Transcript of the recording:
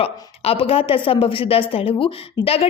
ಅಪಘಾತ ಸಂಭವಿಸಿದ ಸ್ಥಳವು ದಗಡ.